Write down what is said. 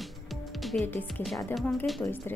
Wait इसके ज़्यादा होंगे तो इस तरह।